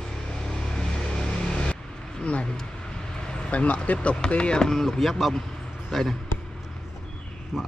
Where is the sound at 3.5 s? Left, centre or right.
Left.